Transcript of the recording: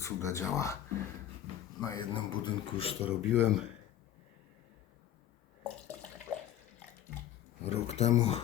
Cuda działa. Na jednym budynku już to robiłem rok temu.